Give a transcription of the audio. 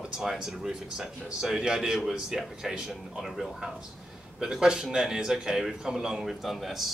Tie into the roof, etc. So the idea was the application on a real house. But the question then is, okay, we've come along, we've done this.